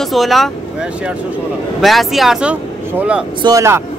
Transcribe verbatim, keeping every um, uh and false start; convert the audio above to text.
सोलह बयासी आठ सौ सोलह बयासी आठ सौ सोलह सोलह।